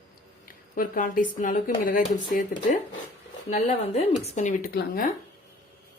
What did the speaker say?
ஒரு 1/4 டீஸ்பூன் அளவுக்கு மிளகாய் தூள் சேர்த்துட்டு நல்லா வந்து மிக்ஸ் பண்ணி விட்டுக்கலாங்க.